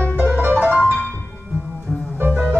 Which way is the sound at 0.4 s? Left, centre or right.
Right.